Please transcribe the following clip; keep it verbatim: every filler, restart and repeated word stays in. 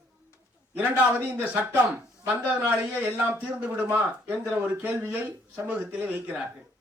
இரண்டாவது, இந்த சட்டம் வந்ததனாலேயே எல்லாம் தீர்ந்து விடுமா என்கிற ஒரு கேள்வியை சமூகத்திலே வைக்கிறார்கள்.